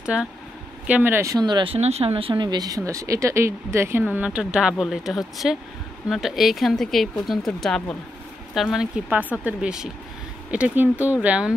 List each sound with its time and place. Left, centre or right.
0.0 s speech: centre
1.7 s speech: right
2.3 s speech: right
4.0 s speech: right; by 8.8 s centre
8.9 s speech: right